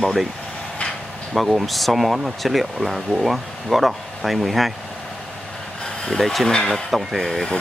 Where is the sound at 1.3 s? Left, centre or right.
Centre.